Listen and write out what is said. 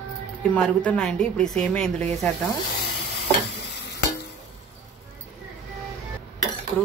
ఇవి మరుగుతున్నాయండి. ఇప్పుడు ఈ సేమియా ఇందులో వేసేద్దాం. ఇప్పుడు